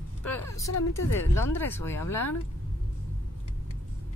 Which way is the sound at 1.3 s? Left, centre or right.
Centre.